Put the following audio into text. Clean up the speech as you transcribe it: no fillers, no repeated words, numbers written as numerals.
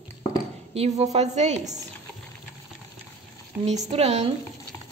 E vou fazer isso. Misturando.